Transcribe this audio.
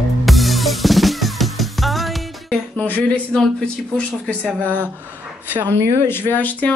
Donc je vais laisser dans le petit pot, je trouve que ça va faire mieux. Je vais acheter